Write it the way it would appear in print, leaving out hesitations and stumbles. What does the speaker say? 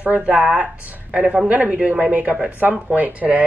For that. And if I'm gonna be doing my makeup at some point today,